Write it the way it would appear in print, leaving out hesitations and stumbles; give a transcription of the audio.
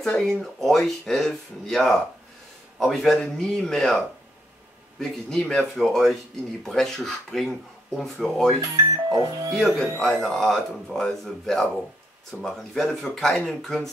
Weiterhin euch helfen, ja. Aber ich werde nie mehr, wirklich nie mehr für euch in die Bresche springen, um für euch auf irgendeine Art und Weise Werbung zu machen. Ich werde für keinen Künstler